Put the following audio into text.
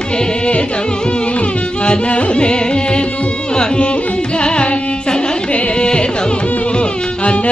Alamelu Manga సమేతం.